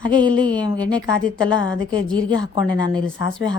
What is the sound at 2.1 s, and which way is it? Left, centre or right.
Speech, centre.